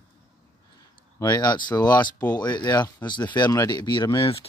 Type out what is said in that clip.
Right, that's the last bolt out there. There's the fern ready to be removed.